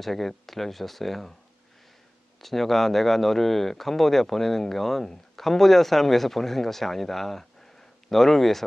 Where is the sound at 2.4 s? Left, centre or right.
Centre.